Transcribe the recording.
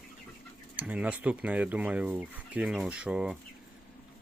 І наступне, я думаю, вкину, що.